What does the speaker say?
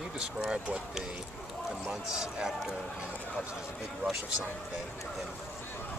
Can you describe what the months after, obviously there's a big rush of signing day, but then